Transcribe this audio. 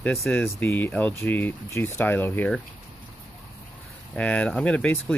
This is the LG G Stylo here. And I'm going to basically